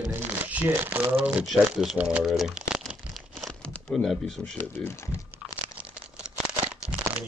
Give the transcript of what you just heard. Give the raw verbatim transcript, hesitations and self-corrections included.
In your shit, bro. I checked this one already. Wouldn't that be some shit, dude?